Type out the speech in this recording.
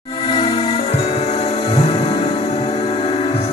(no speech)